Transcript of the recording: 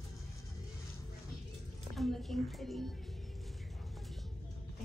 I'm looking pretty.